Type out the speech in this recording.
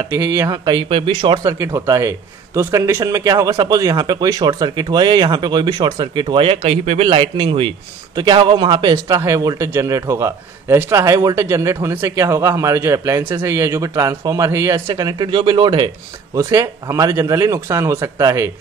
है, यहाँ कहीं पर भी शॉर्ट सर्किट होता है तो उस कंडीशन में क्या होगा, सपोज यहाँ पे कोई शॉर्ट सर्किट हुआ या यहाँ पे कोई भी शॉर्ट सर्किट हुआ या कहीं पे भी लाइटनिंग हुई तो क्या होगा, वहाँ पे extra high voltage generate होगा। Extra high voltage generate होने से क्या होगा, हमारे जो अप्लायंसेस है या जो भी ट्रांसफार्मर है या इससे कनेक्टेड जो भी लोड है उसे हमारे जनरली नुकसान हो सकता है।